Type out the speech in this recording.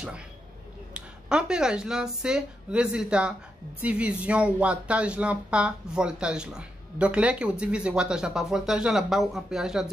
Anperaj lan se rezilta divizyon wataj lan pa vòltaj lan. Donk lè ke ou divize wataj lan pa vòltaj lan, l ap ba ou anperaj lan.